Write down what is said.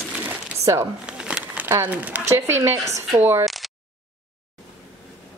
So, Jiffy Mix for.